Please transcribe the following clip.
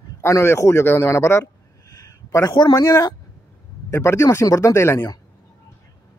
A 9 de julio, que es donde van a parar, para jugar mañana el partido más importante del año.